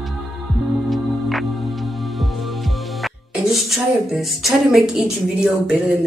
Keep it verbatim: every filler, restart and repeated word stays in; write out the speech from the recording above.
And just try your best. Try to make each video better than the